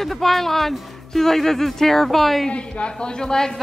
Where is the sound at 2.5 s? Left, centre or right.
Left.